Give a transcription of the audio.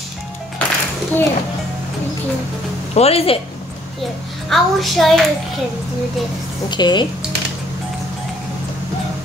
Here. What is it? Here. I will show you can do this. Okay.